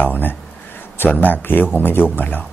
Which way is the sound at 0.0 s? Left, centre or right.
Left.